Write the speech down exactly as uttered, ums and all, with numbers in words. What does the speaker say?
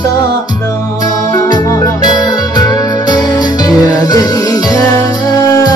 Ta na. Ya dei.